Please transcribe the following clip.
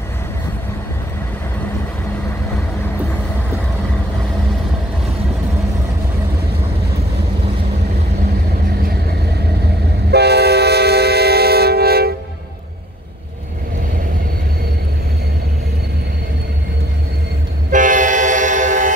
(no speech)